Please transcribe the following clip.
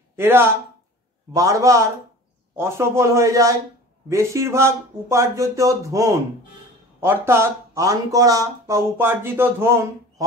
এরা বারবার অসফল হয়ে যায়। বেশিরভাগ উপার্জিত ধন অর্থাৎ আর্ন করা বা উপার্জিত ধন।